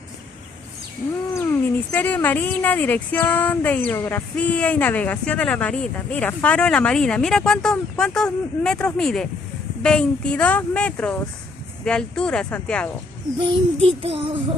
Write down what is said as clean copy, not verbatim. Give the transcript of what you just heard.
Ministerio de Marina, Dirección de Hidrografía y Navegación de la Marina. Mira, Faro de la Marina. Mira cuántos metros mide. 22 metros de altura, Santiago. 22.